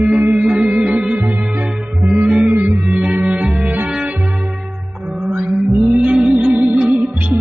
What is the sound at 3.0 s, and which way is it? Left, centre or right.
Music, centre.